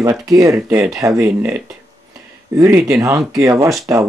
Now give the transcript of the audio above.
Kierteet hävinneet. Yritin hankkia vastaavaa.